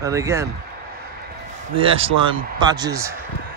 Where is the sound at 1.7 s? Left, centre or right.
Centre.